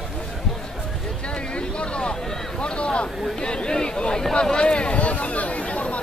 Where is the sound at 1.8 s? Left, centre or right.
Left.